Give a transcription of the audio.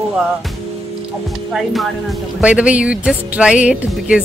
ಅದನ್ನ try ಮಾಡೋಣ ಅಂತ. By the way, you just try it because.